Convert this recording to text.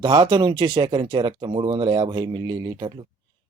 దాత నుంచి సేకరించే రక్తం 350 మిల్లీ లీటర్లు.